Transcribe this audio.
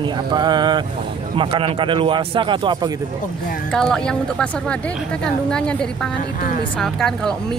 Apa makanan kadaluarsa atau apa gitu, Bu? Kalau yang untuk Pasar Wadai kita kandungannya dari pangan itu, misalkan kalau mie.